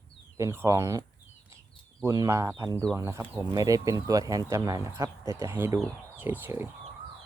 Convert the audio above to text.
เป็นของ บุญมาพันดวงนะครับ ผมไม่ได้เป็นตัวแทนจำหน่ายนะครับ แต่จะให้ดูเฉยๆ